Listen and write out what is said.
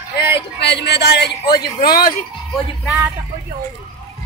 E aí tu perde medalha ou de bronze, ou de prata, ou de ouro.